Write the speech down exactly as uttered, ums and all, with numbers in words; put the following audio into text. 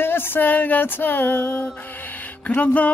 햇살 같아. 그런 너.